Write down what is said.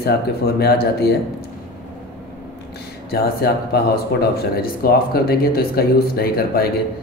आपके फ़ोन में आ जाती है, जहाँ से आपके पास हॉटस्पॉट ऑप्शन है, जिसको ऑफ कर देंगे तो इसका यूज़ नहीं कर पाएंगे।